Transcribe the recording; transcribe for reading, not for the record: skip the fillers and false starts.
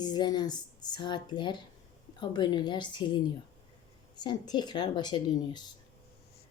İzlenen saatler, aboneler siliniyor. Sen tekrar başa dönüyorsun.